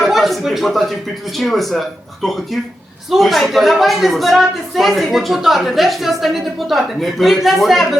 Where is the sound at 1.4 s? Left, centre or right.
Centre.